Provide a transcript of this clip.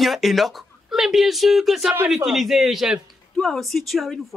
Enoch? Mais bien sûr que ça peut l'utiliser, chef. Toi aussi, tu as une voix.